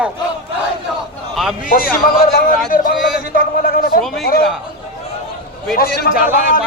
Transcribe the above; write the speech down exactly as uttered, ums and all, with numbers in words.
আমি পশ্চিমবাংলার আমাদের বাঙালিদের রাজ্যের বাংলাদেশি তকমা লাগানো বন্ধ করো। শ্রমিকরা পেটের জ্বালায়।